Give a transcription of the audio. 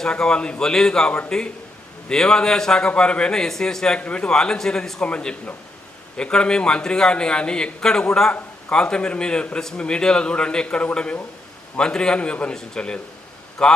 శాఖ వాళ్ళు ఇవ్వలేదు కాబట్టి దేవాదాయ శాఖ పరమైన SC ST act పెట్టి వాళ్ళని చర్య తీసుకోమని చెప్పినాం. ఎక్కడ మేము మంత్రి గారిని కానీ ఎక్కడ కూడా కాల్తే మీరు ప్రెస్ మీడియాలో చూడండి, ఎక్కడ కూడా మేము మంత్రి గారిని విమర్శించలేదు.